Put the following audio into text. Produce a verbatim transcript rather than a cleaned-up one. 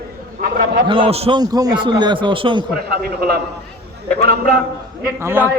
এখানে অসংখ্য মুসল্লি আছে, অসংখ্য। স্বাধীন হলাম। এখন আমরা আমার।